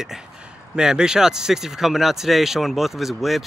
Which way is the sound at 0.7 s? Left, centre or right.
Centre.